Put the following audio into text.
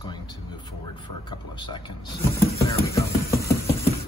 Going to move forward for a couple of seconds. There we go.